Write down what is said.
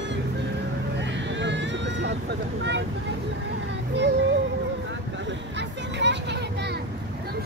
Acelera!